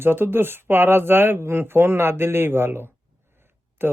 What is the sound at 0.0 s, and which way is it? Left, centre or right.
Speech, right.